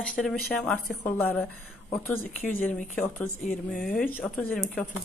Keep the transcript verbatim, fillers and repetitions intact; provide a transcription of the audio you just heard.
Birləşdirmişəm artikulları otuz iki yüz iyirmi iki, otuz iyirmi üç, otuz iyirmi iki, otuz.